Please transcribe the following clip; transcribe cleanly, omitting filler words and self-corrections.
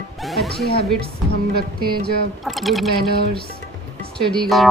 अच्छी हैबिट्स हम रखते हैं जब, good manners, study करना।